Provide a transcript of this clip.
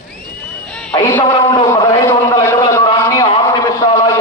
ఐదవ రౌండ్ 1500 అడుగుల దూరాన్ని 6 నిమిషాల.